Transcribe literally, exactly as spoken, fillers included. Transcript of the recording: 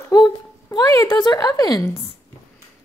Well, Wyatt, those are ovens.